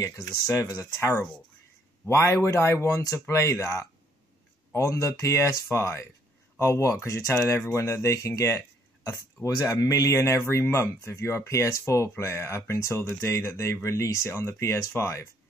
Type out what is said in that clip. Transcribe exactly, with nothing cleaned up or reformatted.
It because the servers are terrible. Why would I want to play that on the P S five? Oh, what? 'Cause you're telling everyone that they can get, a, what was it, a million every month if you're a P S four player up until the day that they release it on the P S five?